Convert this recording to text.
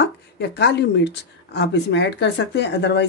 या काली मिर्च आप इसमें ऐड कर सकते हैं, अदरवाइज।